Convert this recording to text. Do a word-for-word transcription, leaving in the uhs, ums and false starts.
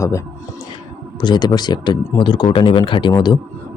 হবে। বুঝাইতে পারছি? একটা মধুর কৌটা নেবেন, খাঁটি মধু।